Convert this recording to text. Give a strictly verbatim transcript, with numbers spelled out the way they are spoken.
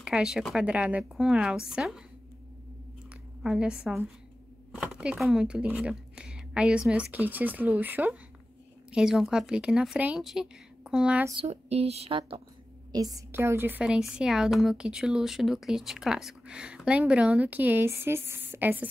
Caixa quadrada com alça. Olha só, fica muito lindo. Aí, os meus kits luxo, eles vão com aplique na frente, com laço e chaton. Esse que é o diferencial do meu kit luxo do kit clássico. Lembrando que esses, essas